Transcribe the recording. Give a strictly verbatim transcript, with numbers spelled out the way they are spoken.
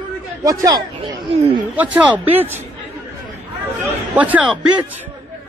Watch out. Watch out, bitch. Watch out, bitch.